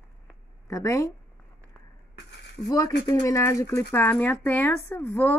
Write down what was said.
Tá bem? Vou aqui terminar de clipar a minha peça, vou